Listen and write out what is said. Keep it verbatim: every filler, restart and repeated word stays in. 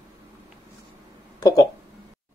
ポコ。